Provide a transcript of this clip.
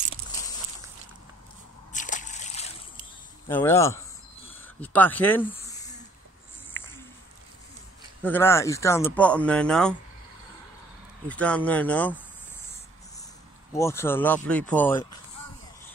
There we are. He's back in. Look at that, he's down the bottom there now. He's down there now. What a lovely pipe.